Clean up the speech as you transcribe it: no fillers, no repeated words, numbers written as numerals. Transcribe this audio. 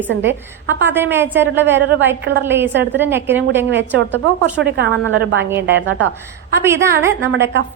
ഉണ്ട്. അപ്പോൾ അതിന് മേച്ചായിട്ടുള്ള വേറൊരു white colour lace എടുത്തിട്ട് നെക്കിനും കൂടി അങ്ങ് വെച്ച് കൊടുത്തപ്പോൾ കുറച്ചുകൂടി കാണാൻ നല്ലൊരു ഭംഗിയുണ്ടായിരുന്നു കേട്ടോ. അപ്പോൾ ഇതാണ് നമ്മുടെ കഫ്.